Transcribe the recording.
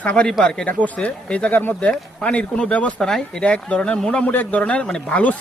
Safari park এটা করছে, এই জায়গার মধ্যে পানির কোনো ব্যবস্থা নাই। এটা এক ধরনের মোটামুটি এক ধরনের মানে ভালো।